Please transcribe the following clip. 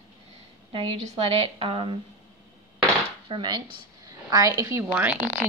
Now you just let it ferment. If you want, you can